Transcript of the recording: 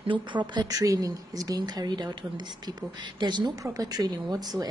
No proper training is being carried out on these people. There's no proper training whatsoever.